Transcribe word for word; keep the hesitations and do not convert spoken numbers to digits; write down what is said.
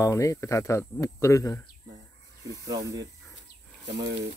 ងនេះគឺថាថាបុកគ្រឹះ បាទ គ្រឹះក្រមទៀតចាំមើល។